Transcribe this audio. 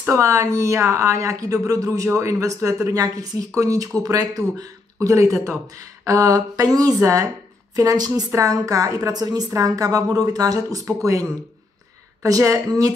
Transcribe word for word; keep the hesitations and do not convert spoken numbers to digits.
Cestování a, a nějaký dobrodruh, že jo, investujete do nějakých svých koníčků, projektů, udělejte to. Peníze, finanční stránka i pracovní stránka vám budou vytvářet uspokojení. Takže nic.